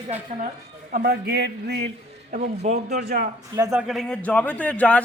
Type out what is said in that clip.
কারখানা আমরা gate, grill এবং বক দরজা, লেজার কাটিংয়ের যাবতীয় যা।